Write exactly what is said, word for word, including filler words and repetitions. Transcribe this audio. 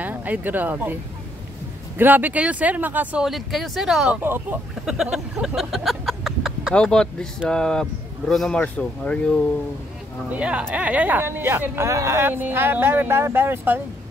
Ay, grabe. Grabe kayo, sir. Makasolid kayo, sir. Oh. Opo, opo. How about this uh, Bruno Mars? Are you uh, Yeah, yeah, yeah, yeah. Yeah. I, I, I'm very, very, very solid.